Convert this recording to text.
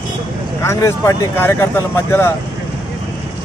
Congress party కార్యకర్తల మధ్యలో.